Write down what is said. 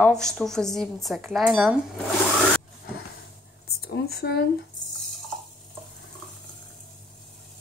Auf Stufe 7 zerkleinern. Jetzt umfüllen.